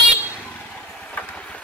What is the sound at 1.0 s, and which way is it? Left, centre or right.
Train, left.